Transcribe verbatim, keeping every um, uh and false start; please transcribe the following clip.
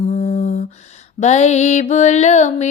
Bible.